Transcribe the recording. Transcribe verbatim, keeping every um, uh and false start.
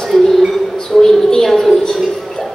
之一，所以一定要祝你幸福的。